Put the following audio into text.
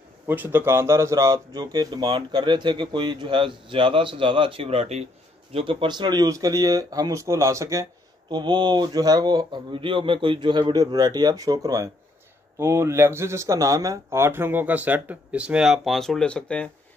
कुछ दुकानदार हजरात जो कि डिमांड कर रहे थे कि कोई जो है ज़्यादा से ज़्यादा अच्छी वैरायटी जो कि पर्सनल यूज़ के लिए हम उसको ला सकें, तो वो जो है वो वीडियो में कोई जो है वीडियो वैरायटी आप शो करवाएं। तो लेक्सिस इसका नाम है, 8 रंगों का सेट, इसमें आप 5 सूट ले सकते हैं।